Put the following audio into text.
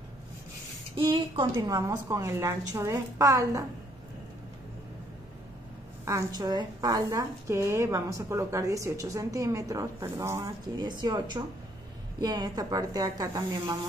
Y continuamos con el ancho de espalda. Ancho de espalda que vamos a colocar 18 centímetros, perdón, aquí 18. Y en esta parte de acá también vamos